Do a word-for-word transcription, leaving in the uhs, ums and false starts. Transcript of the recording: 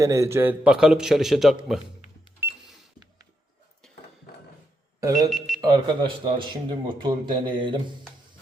Deneyeceğiz. Bakalım çalışacak mı? Evet arkadaşlar, şimdi motor deneyelim.